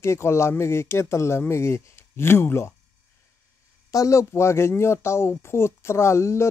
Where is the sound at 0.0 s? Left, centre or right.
Left.